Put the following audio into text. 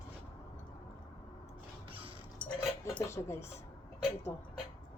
Ito siya, guys. Ito.